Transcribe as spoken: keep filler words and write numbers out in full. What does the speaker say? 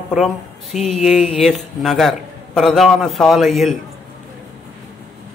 புரம் CAS நகர் பிரதான சாலையில்.